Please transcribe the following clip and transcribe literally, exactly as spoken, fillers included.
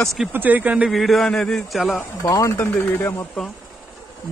Skip చేయకండి, video అనేది చాలా బాగుంటుంది వీడియో మొత్తం.